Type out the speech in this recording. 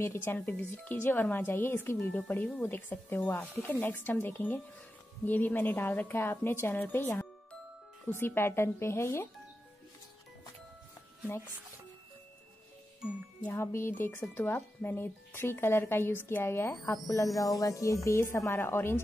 मेरे चैनल पे विजिट कीजिए और वहाँ जाइए, इसकी वीडियो पड़ी हुई वो देख सकते हो आप, ठीक है। नेक्स्ट हम देखेंगे, ये भी मैंने डाल रखा है अपने चैनल पे, यहाँ उसी पैटर्न पे है ये। नेक्स्ट यहाँ भी देख सकते हो आप, मैंने 3 कलर का यूज़ किया गया है। आपको लग रहा होगा कि ये बेस हमारा ऑरेंज।